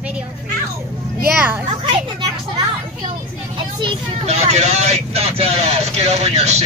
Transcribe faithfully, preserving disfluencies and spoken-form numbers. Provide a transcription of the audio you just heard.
Video for YouTube. Yeah. Okay, then exit out and, go and see if you can Knock it all right, knock that off. Get over in your seat.